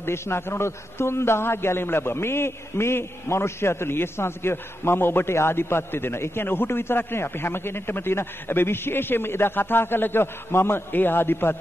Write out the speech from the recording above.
දේශනා කරනකොට 3000 ගැලවීම ලැබුවා. මේ මනුෂ්‍යයා තුළින් යේසුස් වහන්සේ කිව්වා මම ඔබට ඒ ආධිපත්‍ය දෙනවා. ඒ කියන්නේ ඔහුට විතරක් නෙවෙයි, අපි හැම කෙනෙක්ටම තියෙන. හැබැයි විශේෂයෙන්ම එදා කතා කළා කිව්වා මම ඒ ආධිපත්‍ය.